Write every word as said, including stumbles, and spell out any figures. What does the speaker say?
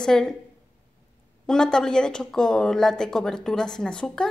Hacer una tablilla de chocolate cobertura sin azúcar.